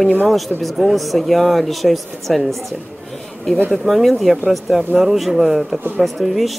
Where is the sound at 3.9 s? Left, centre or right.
Centre.